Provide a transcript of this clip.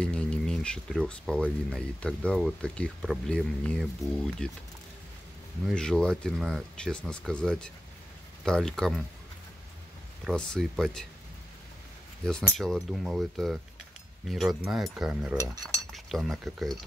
Не меньше 3,5, и тогда вот таких проблем не будет. Ну и желательно, честно сказать, тальком просыпать. Я сначала думал, это не родная камера, что-то она какая-то.